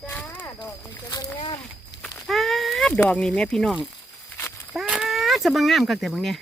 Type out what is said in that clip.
จ้า ดอกนี่จะมันงาม ป๊าดดอกนี่แม่พี่น้อง ป๊าดสะบงามคักแต่บางเนี่ย